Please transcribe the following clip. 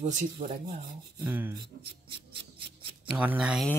Vừa xịt vừa đánh vào. Ừ. Ngon ngay.